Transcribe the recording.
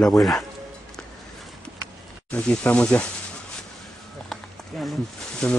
La abuela. Aquí estamos ya. Quitando.